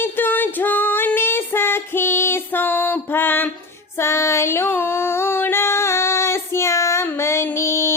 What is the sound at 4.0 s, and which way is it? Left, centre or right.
Female singing, left.